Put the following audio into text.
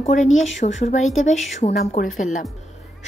করে নিয়ে শ্বশুরবাড়িতে বেশ সুনাম করে ফেললাম।